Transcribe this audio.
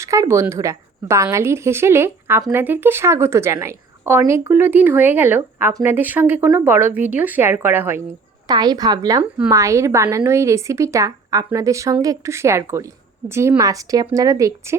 নমস্কার বন্ধুরা, বাঙালির হেসেলে আপনাদেরকে স্বাগত জানাই। অনেকগুলো দিন হয়ে গেল আপনাদের সঙ্গে কোনো বড় ভিডিও শেয়ার করা হয়নি, তাই ভাবলাম মায়ের বানানো এই রেসিপিটা আপনাদের সঙ্গে একটু শেয়ার করি। যে মাছটি আপনারা দেখছেন।